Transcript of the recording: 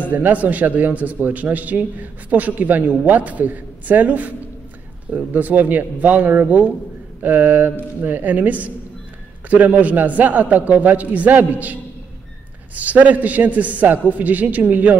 Na sąsiadujące społeczności w poszukiwaniu łatwych celów, dosłownie vulnerable enemies, które można zaatakować i zabić. Z 4000 ssaków i 10 milionów.